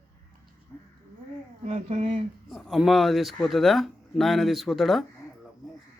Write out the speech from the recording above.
అమ్మ తీసుకుపోతుందా? నాయన తీసుకుపోతాడా?